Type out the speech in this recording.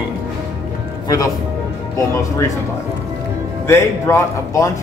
For the most recent time. They brought a bunch